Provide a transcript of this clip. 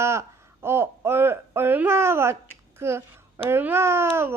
얼마.